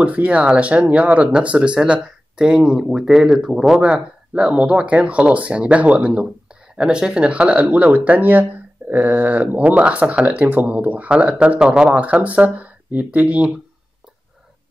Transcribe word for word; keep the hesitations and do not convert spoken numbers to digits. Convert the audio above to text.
فيها علشان يعرض نفس الرسالة تاني وتالت ورابع. لا، الموضوع كان خلاص يعني بهوأ منه. أنا شايف إن الحلقة الأولى والتانية آه، هما أحسن حلقتين في الموضوع. الحلقة التالتة الرابعة الخامسة بيبتدي.